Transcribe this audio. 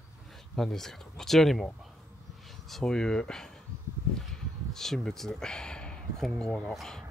なんですけど、こちらにもそういう神仏混合の。